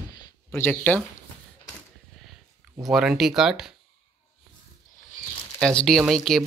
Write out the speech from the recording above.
Projector, warranty card, HDMI cable.